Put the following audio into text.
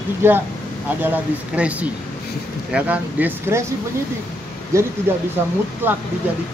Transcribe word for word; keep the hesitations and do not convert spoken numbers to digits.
Tiga adalah diskresi, ya kan? Diskresi penyidik. Jadi tidak bisa mutlak dijadikan.